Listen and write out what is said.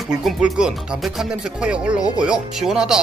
불끈불끈 담백한 냄새 코에 올라오고요. 시원하다.